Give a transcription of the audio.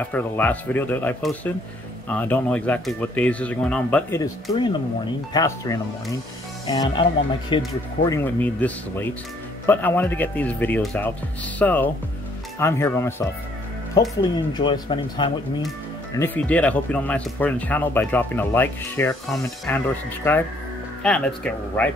After the last video that I posted. I don't know exactly what days these are going on, but it is 3 in the morning, past 3 in the morning, and I don't want my kids recording with me this late, but I wanted to get these videos out, so I'm here by myself. Hopefully you enjoy spending time with me, and if you did, I hope you don't mind supporting the channel by dropping a like, share, comment, and or subscribe. And let's get right